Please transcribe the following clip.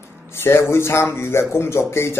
社會參與嘅工作機制。